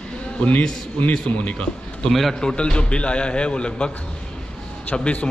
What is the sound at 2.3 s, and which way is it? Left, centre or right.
A man's voice, centre.